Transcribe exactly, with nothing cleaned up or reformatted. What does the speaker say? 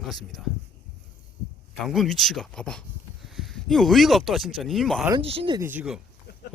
같습니다. 단군 위치가 봐봐. 이거 어이가 없다 진짜. 니 많은 짓인데 니 지금.